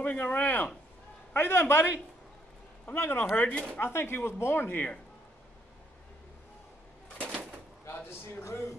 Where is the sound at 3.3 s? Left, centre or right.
Left.